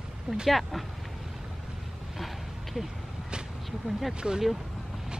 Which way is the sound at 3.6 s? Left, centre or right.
Centre.